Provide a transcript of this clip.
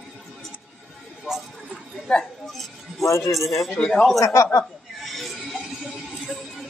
If you can hold it, it won't hurt you.